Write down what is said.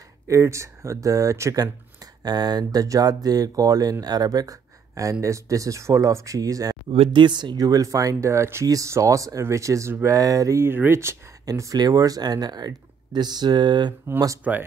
It's the chicken, and Dajaj they call in Arabic, and this is full of cheese. And with this you will find cheese sauce, which is very rich in flavors, and this must try.